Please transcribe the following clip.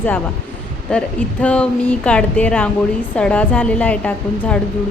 जावा. तर इथं मी काढते रांगोळी. सडा झालेला आहे टाकून, झाडझूड.